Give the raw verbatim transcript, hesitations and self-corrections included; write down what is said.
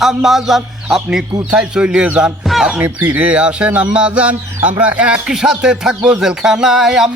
আম্মা যান, আপনি কোথায় চলে যান? আপনি ফিরে আসেন আম্মা যান, আমরা একসাথে থাকবো জেলখানায়।